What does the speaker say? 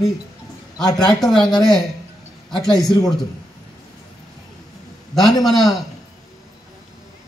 ఆ ట్రాక్టర్ రాగానే అట్లా ఇసిరి కొడుతుంది. దాన్ని మన.